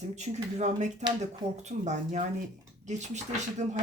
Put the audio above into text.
Çünkü güvenmekten de korktum ben. Yani geçmişte yaşadığım